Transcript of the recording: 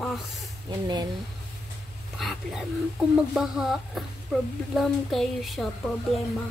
Yan din. Problem kung magbaha. Problem kayo siya. Problema.